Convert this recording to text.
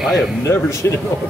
I have never seen an oil